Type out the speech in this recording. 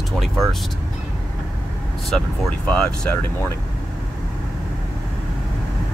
21st, 7:45 Saturday morning.